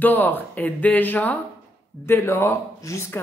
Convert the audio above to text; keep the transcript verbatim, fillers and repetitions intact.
D'ores et déjà, dès lors, jusqu'à.